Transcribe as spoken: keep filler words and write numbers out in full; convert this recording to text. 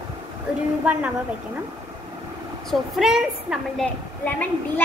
ഒരു one hour വെക്കണം. So friends, നമ്മളുടെ ലെമൺ ഡിലൈറ്റ്.